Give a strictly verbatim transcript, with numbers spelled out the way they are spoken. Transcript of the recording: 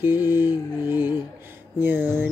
ഞാൻ.